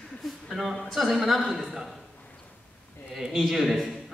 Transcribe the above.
そうさん、今何分ですか？ 20です。